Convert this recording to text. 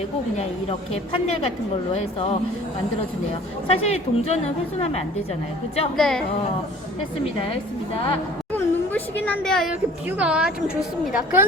되고 그냥 이렇게 판넬 같은 걸로 해서 만들어주네요. 사실 동전은 훼손하면 안 되잖아요. 그죠? 네. 했습니다. 했습니다. 조금 눈부시긴 한데요. 이렇게 view가 좀 좋습니다. 그런.